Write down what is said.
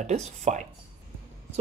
That is 5. So